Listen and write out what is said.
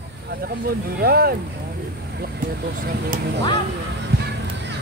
Ada kemunduran.